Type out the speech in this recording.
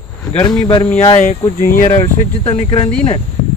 گرمي برمي آهي ڪجهه، هينئر سج ته نڪرندي نه.